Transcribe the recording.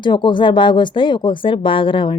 ఒక్కొక్కసారి బాగా వస్తాయి, ఒక్కొక్కసారి బాగా రావండి.